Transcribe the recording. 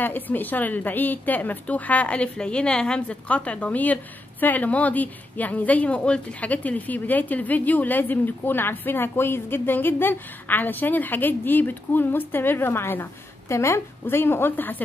اسم إشارة للبعيد، تاء مفتوحة، ألف لينة، همزة قطع، ضمير، فعل ماضي. يعني زي ما قلت الحاجات اللي في بداية الفيديو لازم نكون عارفينها كويس جدا جدا، علشان الحاجات دي بتكون مستمرة معانا. تمام. وزي ما قلت.